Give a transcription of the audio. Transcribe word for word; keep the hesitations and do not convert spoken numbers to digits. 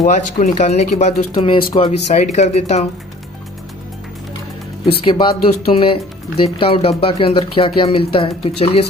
Watch को निकालने के बाद दोस्तों मैं इसको अभी साइड कर देता हूँ। उसके बाद दोस्तों मैं देखता हूँ डब्बा के अंदर क्या क्या मिलता है। तो चलिए।